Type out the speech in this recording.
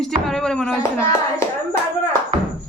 মিষ্টি পারবে বলে মনে হচ্ছে না। আমি পারবো না।